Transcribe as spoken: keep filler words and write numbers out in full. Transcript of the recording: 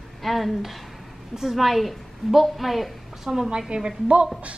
And this is my book, my some of my favorite books.